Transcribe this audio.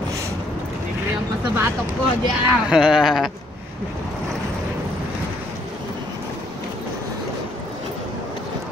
Libre ang pa sa batok ko, JR.